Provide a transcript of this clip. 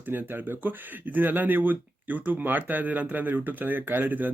ಅಂತ ಹೇಳಬೇಕು. ಇದನ್ನೆಲ್ಲ ನೀವು ಯೂಟ್ಯೂಬ್ ಮಾಡ್ತಾ ಇದ್ದೀರಾ ಅಂತ ಅಂದರೆ, ಯೂಟ್ಯೂಬ್ ಚಾನಲ್ಗೆ ಕಾಲಿಟ್ಟಿದ್ದೀರಾ.